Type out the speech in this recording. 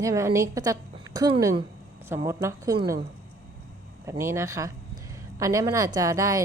ใช่ไหมอันนี้ก็จะครึ่งหนึ่งสมมติเนาะครึ่งหนึ่ง แบบนี้นะคะ อันนี้มันอาจจะได้